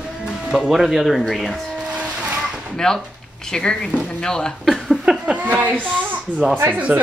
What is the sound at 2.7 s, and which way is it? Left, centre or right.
Speech, centre.